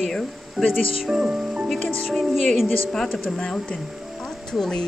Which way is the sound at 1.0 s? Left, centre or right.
Centre.